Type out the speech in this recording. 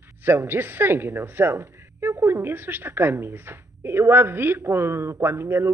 São de sangue, não são? Eu conheço esta camisa. Eu a vi com a minha.